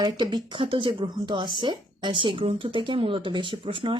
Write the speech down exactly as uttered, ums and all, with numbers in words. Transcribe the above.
একটা বিখ্যাত যে গ্রন্থ আছে, সেই গ্রন্থ থেকে মূলত বেশি প্রশ্ন।